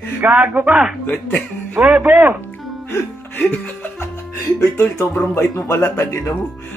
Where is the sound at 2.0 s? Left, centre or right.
Right.